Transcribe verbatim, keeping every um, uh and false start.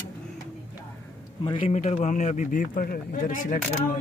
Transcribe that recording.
Multimeter को हमने अभी बी पर इधर सिलेक्ट करना है।